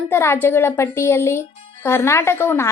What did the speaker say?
ರಾಜ್ಯಗಳ ಪಟ್ಟಿಯಲ್ಲಿ ಕರ್ನಾಟಕವು.